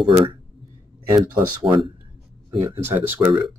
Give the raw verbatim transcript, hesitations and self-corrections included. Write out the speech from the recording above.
Over n plus one, you know, inside the square root.